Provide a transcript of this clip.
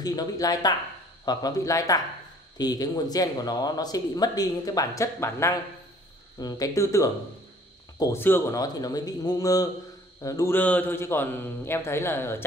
Khi nó bị lai tạo hoặc nó bị lai tạp thì cái nguồn gen của nó sẽ bị mất đi những cái bản chất, bản năng, cái tư tưởng cổ xưa của nó thì nó mới bị ngu ngơ, đu đơ thôi. Chứ còn em thấy là ở.